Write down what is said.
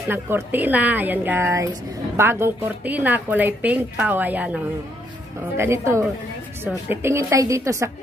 Ng kortina. Ayan guys. Bagong kortina, kulay pink pa. O, ayan o. Oh, ganito. So, titingin tayo dito sa